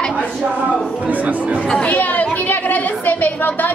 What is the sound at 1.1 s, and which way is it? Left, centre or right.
Speech, right.